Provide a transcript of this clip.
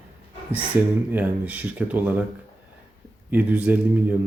Hissenin yani şirket olarak 750 milyon.